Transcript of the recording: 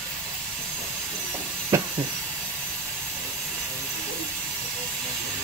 (no speech)